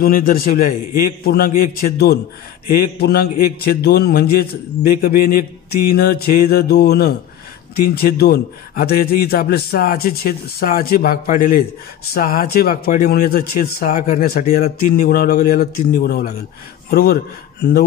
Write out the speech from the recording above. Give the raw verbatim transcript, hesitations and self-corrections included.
दोन्ही दर्शवले आहे. एक पूर्णांक एक छेद दोन, एक पूर्णांक एक छेद दोन म्हणजेच बेक बेन एक तीन छेद दोन, तीन छेद दोन. आता याचे इथं आपले सहाचे छेद सहाचे भाग पाडलेले आहेत. सहाचे भाग पाडले म्हणून याचा छेद सहा करण्यासाठी याला तीन गुणावं लागेल, याला तीन गुणावं लागेल, बरोबर. नऊ.